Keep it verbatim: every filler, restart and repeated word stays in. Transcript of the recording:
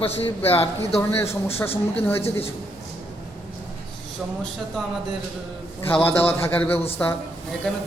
পাশাপাশি আর কি ধরনের সমস্যার সম্মুখীন হয়েছে কিছু? সমস্যা তো আমাদের খাওয়া দাওয়া, থাকার ব্যবস্থা। এখানে।